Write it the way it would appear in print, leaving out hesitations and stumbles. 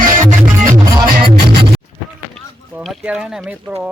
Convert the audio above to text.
તો અત્યારે હે ને મિત્રો.